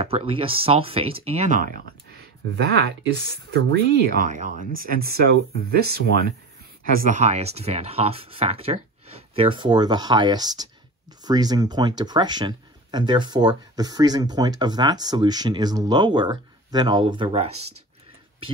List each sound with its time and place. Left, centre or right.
0.0 s speech: centre